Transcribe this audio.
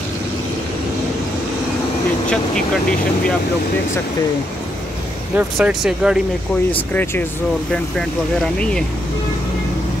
ये छत की कंडीशन भी आप लोग देख सकते हैं। लेफ़्ट साइड से गाड़ी में कोई स्क्रैचेस और डेंट पेंट वगैरह नहीं है।